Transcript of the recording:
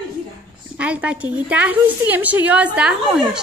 البته یه 10 روز دیگه می‌شه 11 ماهش.